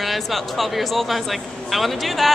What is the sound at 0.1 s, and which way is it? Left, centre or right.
Speech, centre.